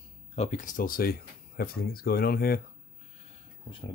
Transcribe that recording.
I hope you can still see everything that's going on here. I'm just going to